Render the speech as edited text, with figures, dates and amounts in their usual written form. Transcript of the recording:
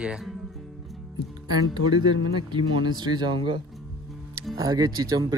And थोड़ी देर में ना की मोनेस्ट्री जाऊंगा, आगे चिचम।